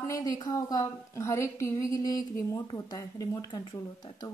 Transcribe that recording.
आपने देखा होगा हर एक टीवी के लिए एक रिमोट होता है, रिमोट कंट्रोल होता है। तो।